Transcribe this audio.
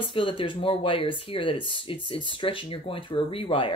Feel that there's more wires here, that it's stretching. You're going through a rewire.